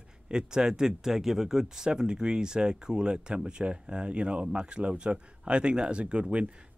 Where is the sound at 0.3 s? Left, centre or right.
Centre.